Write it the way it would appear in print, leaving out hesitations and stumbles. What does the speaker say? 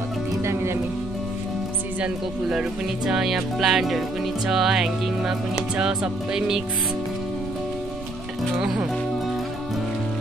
कति दामी दामी सिजनको फुलहरू पनि छ यहाँ, प्लान्टहरू पनि छ, ह्याङ्गिङमा पनि छ, सबै मिक्स।